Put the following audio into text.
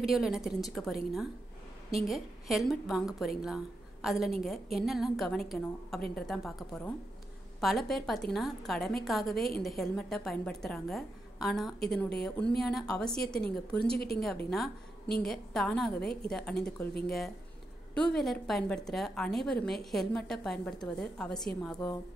வீடியோவில் என்ன தெரிஞ்சுக்க போகிறீங்கன்னா, நீங்கள் ஹெல்மெட் வாங்க போகிறீங்களா, அதில் நீங்கள் என்னெல்லாம் கவனிக்கணும் அப்படின்றதான் பார்க்க போகிறோம். பல பேர் பார்த்திங்கன்னா கடமைக்காகவே இந்த ஹெல்மெட்டை பயன்படுத்துகிறாங்க. ஆனால் இதனுடைய உண்மையான அவசியத்தை நீங்கள் புரிஞ்சுக்கிட்டீங்க அப்படின்னா நீங்கள் தானாகவே இதை அணிந்து கொள்வீங்க. டூ வீலர் பயன்படுத்துகிற அனைவருமே ஹெல்மெட்டை பயன்படுத்துவது அவசியமாகும்.